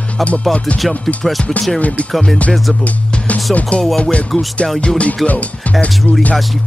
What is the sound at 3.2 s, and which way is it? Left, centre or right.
Speech, left.